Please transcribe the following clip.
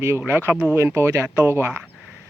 แล้วคาบูเอ็นโปจะโตกว่า